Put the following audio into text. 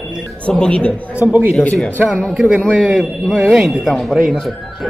Son poquitos. Son poquitos, sí. Ya no, creo que 9:20 estamos por ahí, no sé.